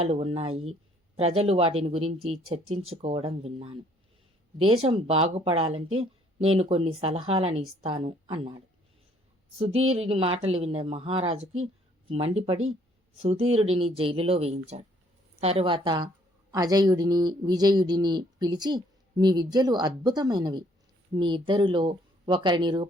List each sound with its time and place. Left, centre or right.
0.0 s speech: right
4.8 s speech: right
9.6 s a man's voice: right